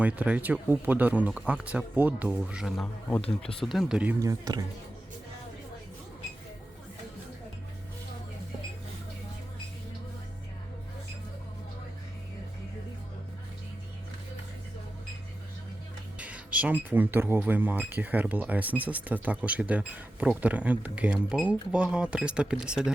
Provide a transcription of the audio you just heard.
Третю у подарунок. Акція подовжена. 1 плюс 1 дорівнює 3. Шампунь торгової марки Herbal Essences. Це також йде Procter Gamble, вага 350.